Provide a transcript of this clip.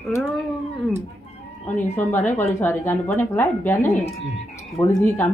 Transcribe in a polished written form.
अनि सोमबारै कलेज अरे जानुपर्ने फ्लाइट बिहानै, भोलिदेखि काम।